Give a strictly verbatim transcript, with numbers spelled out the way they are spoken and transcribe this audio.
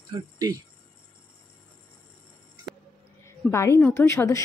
Thirty. বাড়ি নতুন সদস্য।